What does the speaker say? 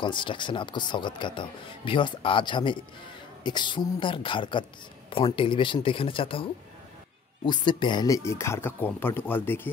Construction आपको स्वागत करता हूँ। व्यूअर्स, आज हमें एक सुंदर घर का फ्रंट एलिवेशन दिखाना चाहता हूँ। उससे पहले एक घर का कंपाउंड वॉल देखिए।